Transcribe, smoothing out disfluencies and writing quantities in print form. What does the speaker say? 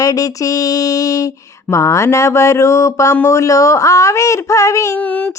నడిచి మానవ రూపములో ఆవిర్భవించి.